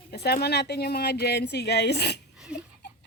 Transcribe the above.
Kasama natin yung mga Gen Z, guys.